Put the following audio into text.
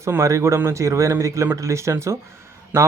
మర్రిగూడెం నుంచి 28 కిలోమీటర్ల డిస్టెన్స్.